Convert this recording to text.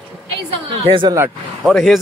Hazelnut. और।